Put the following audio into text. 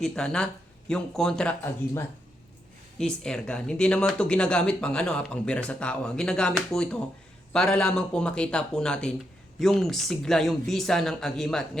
Kita na yung kontra agimat is airgun. Hindi naman ito ginagamit pang ano, pang bira sa tao. Ginagamit po ito para lamang po makita po natin yung sigla, yung bisa ng agimat.